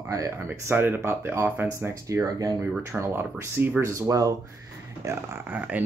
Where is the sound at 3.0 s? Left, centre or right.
Right.